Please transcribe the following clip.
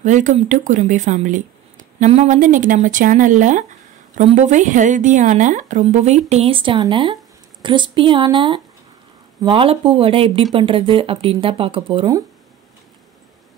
Welcome to Kurumbi family. நம்ம வந்து இன்றைக்கி நம்ம சேனலில் ரொம்பவே ஹெல்த்தியான, ரொம்பவே டேஸ்டான, கிறிஸ்பியான வாழைப்பூ வடை எப்படி பண்ணுறது அப்படின்னு தான் பார்க்க போகிறோம்.